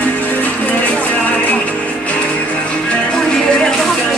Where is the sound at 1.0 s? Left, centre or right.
Left.